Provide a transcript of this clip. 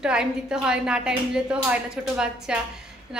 Time দিতে হয়, না টাইম দিলে তো হয় না, ছোটো বাচ্চা।